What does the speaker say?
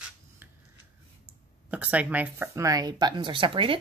Looks like my buttons are separated.